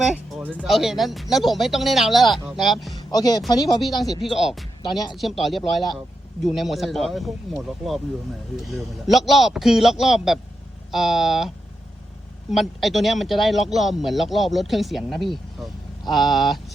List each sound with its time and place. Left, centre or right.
0.0 s speech: centre
3.1 s speech: centre
3.8 s speech: centre
4.8 s speech: centre
5.1 s speech: centre
8.6 s speech: centre